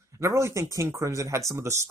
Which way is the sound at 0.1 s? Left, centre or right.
Right.